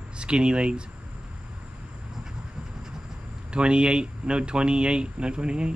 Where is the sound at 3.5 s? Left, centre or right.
Right.